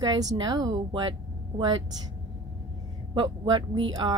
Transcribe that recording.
Guys know what we are.